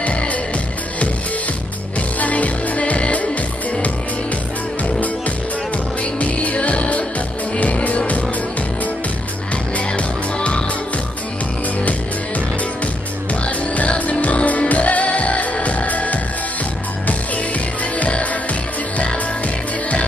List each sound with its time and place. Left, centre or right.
2.1 s music: left
6.1 s music: left
9.8 s music: left
13.7 s music: left
17.9 s music: left